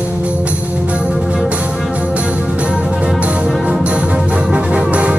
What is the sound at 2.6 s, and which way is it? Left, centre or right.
Music, right.